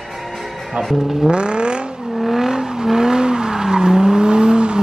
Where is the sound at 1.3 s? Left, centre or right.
Right.